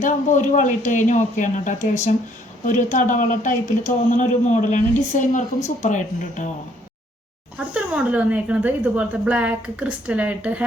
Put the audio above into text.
ഇതാകുമ്പോൾ ഒരു വളയിട്ട് കഴിഞ്ഞാൽ ഓക്കെയാണ് കേട്ടോ. അത്യാവശ്യം ഒരു തടവള ടൈപ്പിൽ തോന്നുന്ന ഒരു മോഡലാണ്. ഡിസൈൻ വർക്കും സൂപ്പറായിട്ടുണ്ട് കേട്ടോ. അടുത്തൊരു മോഡൽ വന്നേക്കണത് ഇതുപോലത്തെ ബ്ലാക്ക് ക്രിസ്റ്റലായിട്ട്.